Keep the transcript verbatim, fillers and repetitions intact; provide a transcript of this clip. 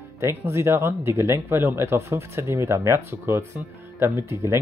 Denken Sie daran, die Gelenkwelle um etwa fünf Zentimeter mehr zu kürzen, damit die Gelenkwelle